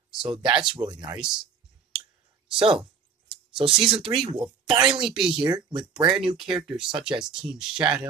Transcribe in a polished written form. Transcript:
So that's really nice. So season 3 will finally be here with brand new characters such as Team Shadow.